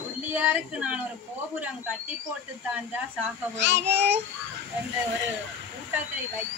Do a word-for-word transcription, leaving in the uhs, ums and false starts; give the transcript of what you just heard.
பிள்ளையாருக்கு நான் ஒரு கோபுரம் கட்டி போட்டு தாண்டா சாக வேணும் என்ற ஒரு கூட்டத்தை வைத்து.